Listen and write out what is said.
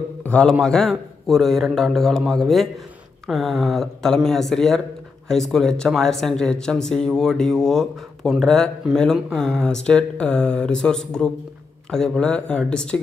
காலமாக ஒரு 2 ஆண்டு காலமாகவே தலைமை ஆசிரியர், high school HM, higher secondary HM, CEO, DO போன்ற மேலும் state resource group, அதே போல் டிஸ்ட்ரிக்ட்.